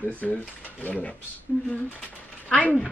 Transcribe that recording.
This is Lemon Ups. I'm